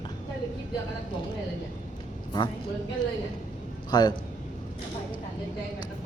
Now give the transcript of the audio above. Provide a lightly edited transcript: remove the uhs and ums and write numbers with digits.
ใช่ในคลิปเดียวกันตะป๋องเลยเนี่ย ฮะ เหมือนกันเลยเนี่ย ใคร ไปด้วยกัน แดงๆกับตะ